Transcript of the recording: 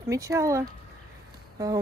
Отмечала.